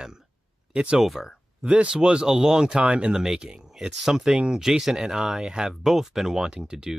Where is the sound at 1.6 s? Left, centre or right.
Right.